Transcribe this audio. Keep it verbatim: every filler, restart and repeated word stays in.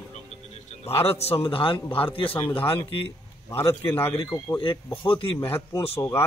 भारत संविधान भारतीय संविधान की भारत के नागरिकों को एक बहुत ही महत्वपूर्ण सौगात।